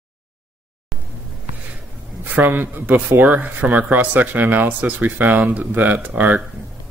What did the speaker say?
From before, from our cross-section analysis, we found that our